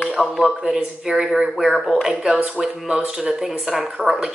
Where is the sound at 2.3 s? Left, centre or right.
Right.